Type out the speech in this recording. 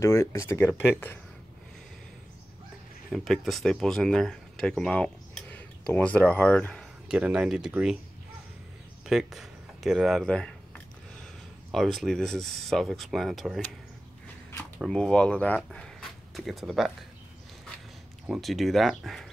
Do it is to get a pick and pick the staples in there, take them out. The ones that are hard, get a 90-degree pick, get it out of there. Obviously this is self-explanatory. Remove all of that to get to the back. Once you do that,